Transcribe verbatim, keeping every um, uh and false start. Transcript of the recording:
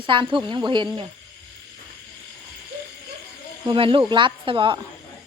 สามทุ่มยังบ่เห็นอยู่ บ่แม่นลูกรับซะบ่